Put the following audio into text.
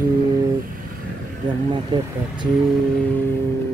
Yang pakai baju.